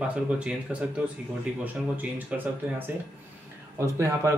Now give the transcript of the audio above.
Password को change कर सकते हो, सिक्योरिटी क्वेश्चन को चेंज कर सकते हो यहाँ से। और उसको यहाँ पर।